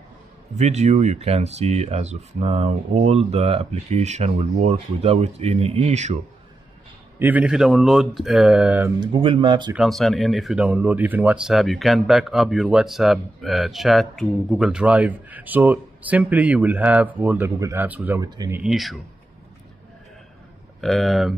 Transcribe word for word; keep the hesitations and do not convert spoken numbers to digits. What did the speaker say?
Video, you can see as of now all the application will work without any issue. Even if you download um, Google Maps, you can sign in. If you download even WhatsApp, you can back up your WhatsApp uh, chat to Google Drive. So simply you will have all the Google apps without any issue. Um,